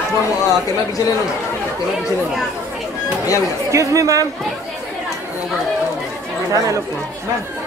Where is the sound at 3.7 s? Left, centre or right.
Right.